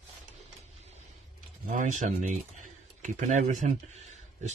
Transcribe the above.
Nice and neat, keeping everything as